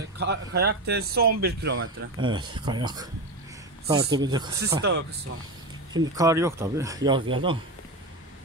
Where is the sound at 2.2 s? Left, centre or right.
Centre.